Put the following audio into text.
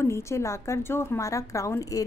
नीचे लाकर जो हमारा क्राउन एरिया।